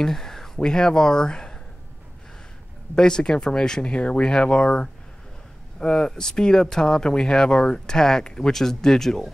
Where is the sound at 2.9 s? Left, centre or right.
Centre.